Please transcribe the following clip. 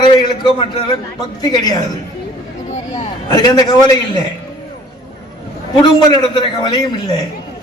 பறவைகளுக்கோ மற்ற பக்தி கிடையாது, அதுக்கு அந்த கவலை இல்லை. குடும்பம் நடத்துகிற கவலையும் இல்லை.